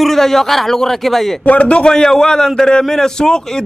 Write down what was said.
Ridayo qarax lagu rakibaye. War duqonya waadan dareemina suuq.